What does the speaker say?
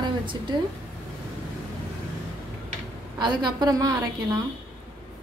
வச்சுட்டு அதுக்கப்புறமா அரைக்கலாம்.